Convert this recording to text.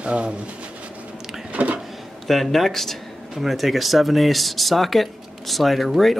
Then next, I'm going to take a 7/8 socket, slide it right